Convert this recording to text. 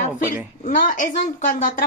¿O para qué? No, es cuando atrapas.